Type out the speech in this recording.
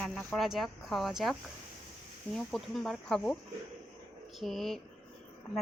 রান্না করা যাক, খাওয়া যাক। আমিও প্রথমবার খাবো, খেয়ে।